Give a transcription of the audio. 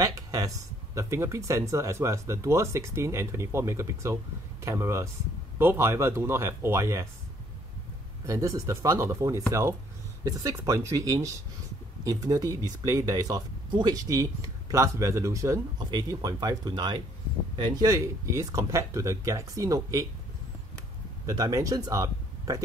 Back has the fingerprint sensor as well as the dual 16 and 24 megapixel cameras. Both, however, do not have OIS. And this is the front of the phone itself. It's a 6.3-inch infinity display that is of Full HD plus resolution of 18.5 to 9. And here it is compared to the Galaxy Note 8. The dimensions are practically